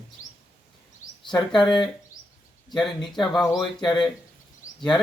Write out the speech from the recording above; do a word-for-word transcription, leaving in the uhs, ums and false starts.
સરકારે જ્યારે નીચા ભાવ હોય ત્યારે જ્યારે.